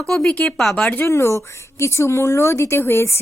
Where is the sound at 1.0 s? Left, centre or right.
Left.